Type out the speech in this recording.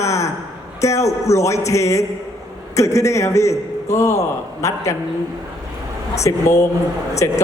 แก้วร้อยเทค เกิดขึ้นได้ไงครับพี่ ก็นัดกัน 10 โมงเสร็จ